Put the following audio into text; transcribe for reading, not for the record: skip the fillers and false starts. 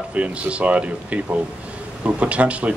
Latvian society of people who potentially